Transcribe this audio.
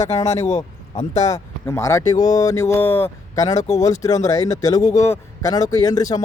ಕನ್ನಡ ನೀವು ಅಂತ ನೀವು ಮರಾಠಿಗೂ ನೀವು ಕನ್ನಡಕ್ಕೂ ಹೋಲಿಸ್ತೀರ ಅಂದರೆ ಇನ್ನು ತೆಲುಗುಗೂ ಕನ್ನಡಕ್ಕೂ ಏನು ರೀ ಸಂಬಂಧ?